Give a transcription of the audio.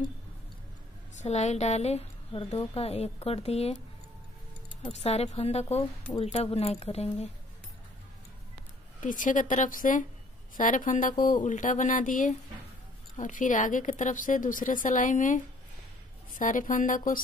सिलाई डाले और 2 का 1 कर दिए। अब सारे फंदा को उल्टा बुनाई करेंगे। पीछे की तरफ से सारे फंदा को उल्टा बना दिए और फिर आगे की तरफ से दूसरे सिलाई में सारे फंदा को।